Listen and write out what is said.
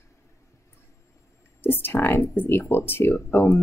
This time is equal to